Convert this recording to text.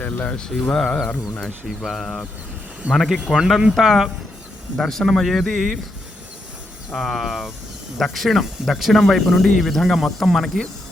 శివ అరుణ శివ. మనకి కొండంతా దర్శనమయ్యేది దక్షిణం వైపు నుండి ఈ విధంగా మొత్తం మనకి.